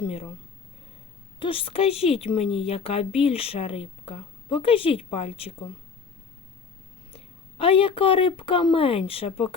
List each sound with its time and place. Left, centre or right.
0.0 s a woman's voice: centre
1.4 s a woman's voice: centre
7.6 s speech: centre